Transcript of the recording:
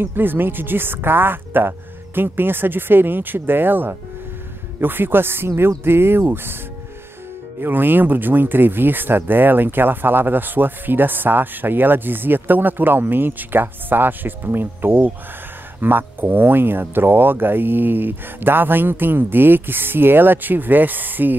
Simplesmente descarta quem pensa diferente dela. Eu fico assim, meu Deus. Eu lembro de uma entrevista dela em que ela falava da sua filha Sasha e ela dizia tão naturalmente que a Sasha experimentou maconha, droga, e dava a entender que se ela tivesse